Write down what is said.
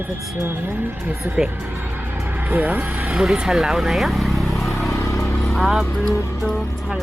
그래서 지원한 개수대고요. 물이 잘 나오나요? 아, 물도 잘.